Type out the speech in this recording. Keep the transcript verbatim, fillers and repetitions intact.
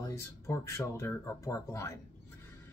Pork shoulder, or pork loin.